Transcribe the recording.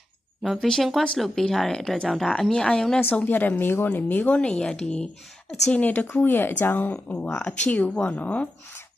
နော် vision quest လို့ပေးထားတဲ့အတွက်ကြောင့်ဒါအမြင်အာရုံနဲ့ဆုံးဖြတ်တဲ့မေးခွန်းတွေမေးခွန်းတွေရဲ့ဒီအခြေအနေတစ်ခုရဲ့အကြောင်းဟိုဟာအဖြေကိုပေါ့နော်။